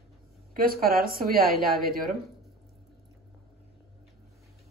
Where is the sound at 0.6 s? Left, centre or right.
Right.